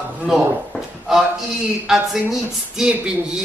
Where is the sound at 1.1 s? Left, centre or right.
Centre.